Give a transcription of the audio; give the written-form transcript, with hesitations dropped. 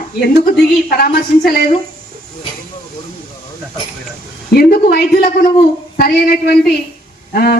ఎందుకు దిగి పరామర్శించలేదు? ఎందుకు వైద్యులకు నువ్వు సరైనటువంటి